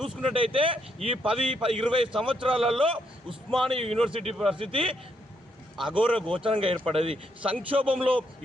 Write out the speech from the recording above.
చూసుకున్నట్టయితే ఈ 10-20 సంవత్సరాలలో ఉస్మానియా యూనివర్సిటీ పరిస్థితి అఘోర గోచరంగా ఏర్పడేది. సంక్షోభంలో.